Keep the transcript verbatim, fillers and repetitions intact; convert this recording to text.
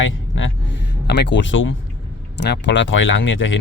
นะ ถ้าไม่ขูดซุ้ม นะพอเราถอยหลังเนี่ยจะเห็น